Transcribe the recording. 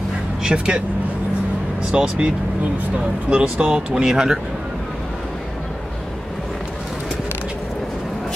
Shift kit, stall speed, Little stall. Little stall, 2800.